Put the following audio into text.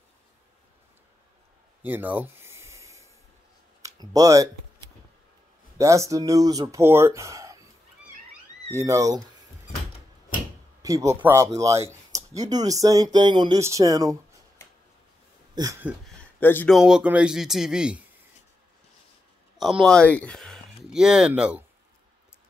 You know. But that's the news report. You know, people are probably like, you do the same thing on this channel that you do on Welcome to HGTV. I'm like, yeah, no.